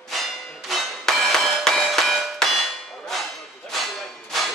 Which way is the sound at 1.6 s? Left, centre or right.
Centre.